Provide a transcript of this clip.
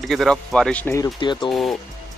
की तरफ बारिश नहीं रुकती है तो।